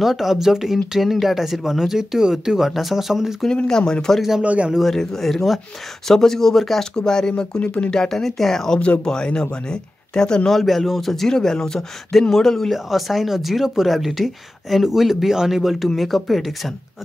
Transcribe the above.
Not observed in training data set भन्नु चाहिँ त्यो घटनासँग सम्बन्धित कुनै पनि काम भएन। फर इक्जाम्पल, अघि हामीले हेरेकोमा सपोज ओभरकास्टको बारेमा कुनै पनि डाटा नै त्यहाँ अब्जर्भ भएन भने त्यहाँ त नल भ्यालु आउँछ, जिरो भ्यालु आउँछ। Then model will assign a zero probability and will be unable to make a prediction.